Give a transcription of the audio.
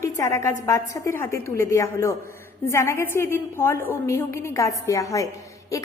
চারা গাছ বাচ্চাদের হাতে তুলে দেওয়া হলো। জানা গেছে, এদিন ফল ও মেহগিনি গাছ দেওয়া হয়।